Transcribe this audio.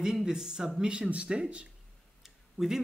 Within the submission stage. Within